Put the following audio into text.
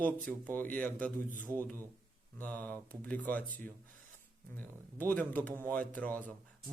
Хлопців, як дадуть згоду на публікацію. Будемо допомагати разом.